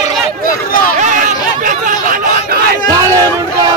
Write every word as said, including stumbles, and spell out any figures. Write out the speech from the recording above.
Kale Mundka.